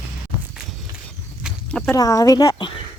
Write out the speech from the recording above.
അപ്പോൾ രാവിലെ.